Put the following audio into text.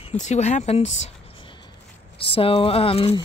and see what happens. So,